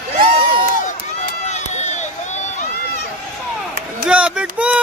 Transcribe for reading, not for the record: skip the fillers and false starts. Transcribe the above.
Good job, big boy!